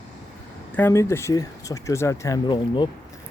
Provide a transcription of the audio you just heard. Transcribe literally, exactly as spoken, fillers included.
Təmiri də ki, çox gözəl təmir olunub.